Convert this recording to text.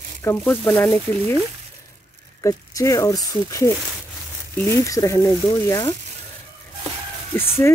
Compost बनाने के लिए कच्चे और सूखे लीव्स रहने दो, या इससे।